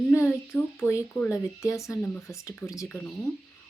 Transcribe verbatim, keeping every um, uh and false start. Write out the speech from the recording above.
உண்மைக்கும் பொய்க்கும் உள்ள வித்தியாசம் நம்ம ஃபஸ்ட்டு புரிஞ்சுக்கணும்.